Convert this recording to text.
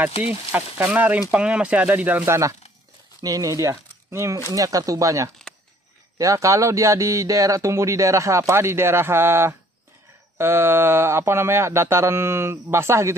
Mati karena rimpangnya masih ada di dalam tanah. Ini dia. Ini akar tubanya. Ya, kalau dia di daerah, tumbuh di daerah apa? Di daerah apa namanya? Dataran basah gitu.